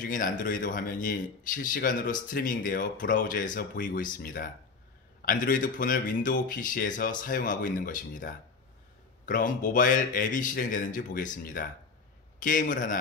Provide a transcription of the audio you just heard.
중인 안드로이드 화면이 실시간으로 스트리밍되어 브라우저에서 보이고 있습니다. 안드로이드 폰을 윈도우 PC에서 사용하고 있는 것입니다. 그럼 모바일 앱이 실행되는지 보겠습니다. 게임을 하나